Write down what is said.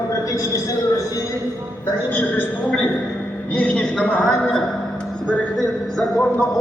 Демократичні сили Росії та інших республік в їхніх намаганнях зберегти законно.